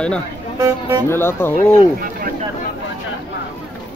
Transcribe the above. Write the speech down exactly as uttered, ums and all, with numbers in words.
होइन, मेला त हो।